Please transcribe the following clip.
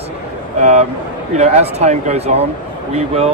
You know, as time goes on, we will